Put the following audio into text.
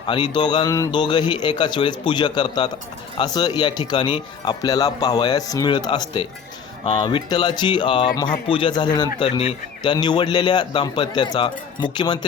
आणि दोघंही एकाच वेळेस पूजा करतात, असं या ठिकाणी आपल्याला पाहावयास मिळत असते. विठ्ठलाची महापूजा झाल्यानंतरनी त्या निवडलेल्या दाम्पत्याचा मुख्यमंत्री.